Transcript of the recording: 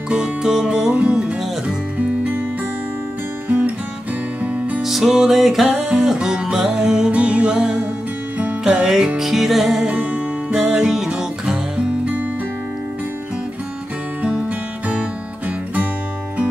こともある。それがお前には耐えきれないのか。